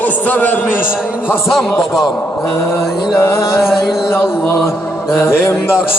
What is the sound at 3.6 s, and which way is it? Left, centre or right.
Speech, centre.